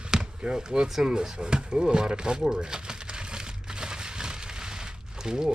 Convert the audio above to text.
Go. What's in this one? Ooh, a lot of bubble wrap. Cool.